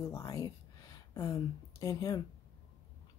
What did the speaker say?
Life in Him.